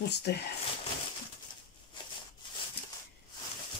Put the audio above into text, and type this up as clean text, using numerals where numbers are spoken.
Pusty.